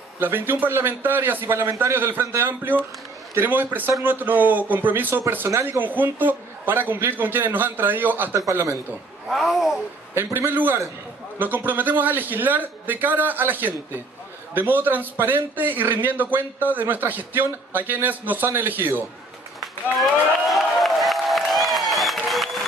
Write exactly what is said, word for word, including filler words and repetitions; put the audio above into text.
Las veintiuna parlamentarias y parlamentarios del Frente Amplio queremos expresar nuestro compromiso personal y conjunto para cumplir con quienes nos han traído hasta el Parlamento. En primer lugar, nos comprometemos a legislar de cara a la gente, de modo transparente y rindiendo cuenta de nuestra gestión a quienes nos han elegido.